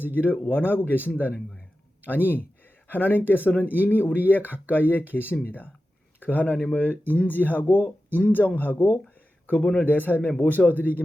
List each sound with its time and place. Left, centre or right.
0.0 s speech: left
9.7 s speech: left